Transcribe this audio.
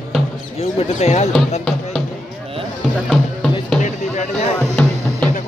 ये बैठते हैं आज प्लेट दी बैठ जाए।